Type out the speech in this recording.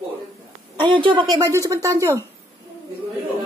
Ayo Jo, pakai baju cepetan Jo.